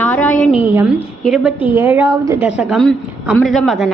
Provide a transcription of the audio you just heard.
நாராயணீயம் 27வது தசகம் அமிர்தமதனம்.